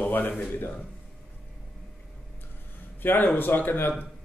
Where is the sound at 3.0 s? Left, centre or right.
Left.